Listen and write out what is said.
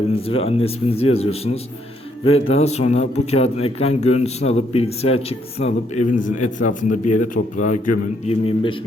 Ve anne isminizi yazıyorsunuz. Ve daha sonra bu kağıdın ekran görüntüsünü alıp bilgisayar çıktısını alıp evinizin etrafında bir yere toprağa gömün. 20-25 gün.